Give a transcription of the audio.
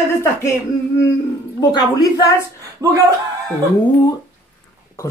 De estas que vocabulizas. Con